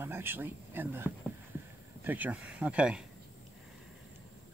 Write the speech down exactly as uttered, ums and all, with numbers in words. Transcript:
I'm actually in the picture. Okay.